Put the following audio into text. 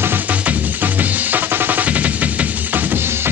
(no speech)